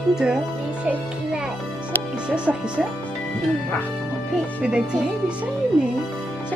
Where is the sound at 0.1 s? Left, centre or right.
Centre.